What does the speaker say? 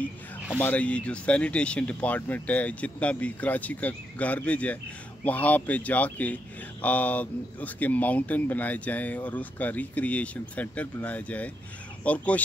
हमारा ये जो सैनिटेशन डिपार्टमेंट है, जितना भी कराची का गार्बेज है वहाँ पे जाके उसके माउंटेन बनाए जाएं और उसका रिक्रिएशन सेंटर बनाया जाए और कोशिश।